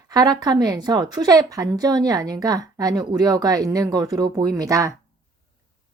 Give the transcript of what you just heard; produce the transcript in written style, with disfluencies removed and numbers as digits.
하락하면서 추세 반전이 아닌가라는 우려가 있는 것으로 보입니다.